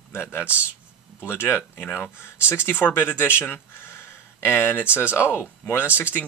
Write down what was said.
That's legit, you know. 64-bit edition, and it says, oh, more than 16